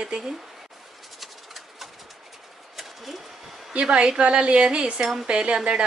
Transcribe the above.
लेते हैं। ये वाइट वाला लेयर है, इसे हम पहले अंदर डाल।